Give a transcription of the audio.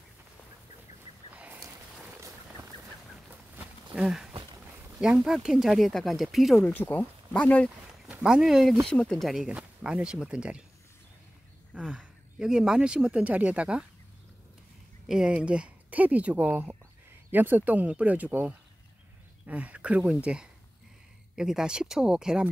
양파 캔 자리에다가 이제 비료를 주고, 마늘 여기 심었던 자리, 이건 마늘 심었던 자리. 여기 마늘 심었던 자리에다가, 예, 이제 퇴비 주고 염소똥 뿌려주고, 그리고 이제 여기다 식초 계란.